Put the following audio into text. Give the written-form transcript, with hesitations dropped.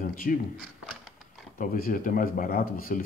antigo. Talvez seja até mais barato você.